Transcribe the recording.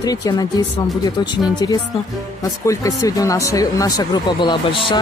Я надеюсь, вам будет очень интересно, насколько сегодня наша группа была большая.